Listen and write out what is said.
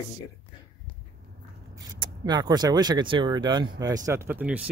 I can get it. Now, of course, I wish I could say we were done, but I still have to put the new